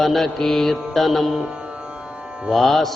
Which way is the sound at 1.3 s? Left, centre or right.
Right.